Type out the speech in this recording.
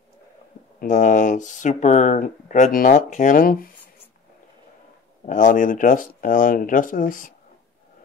The Super Dreadnought Cannon. Ally of Justice.